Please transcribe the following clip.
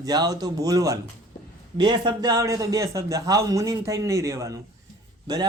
જાઓ તો બોલવાનું. બે શબ્દ આવડે તો બે શબ્દ, હાવ મુનિમ થઈને નહીં રહેવાનું, બરાબર.